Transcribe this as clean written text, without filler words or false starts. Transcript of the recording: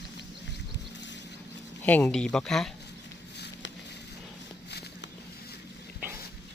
แห้งดีบ่คะ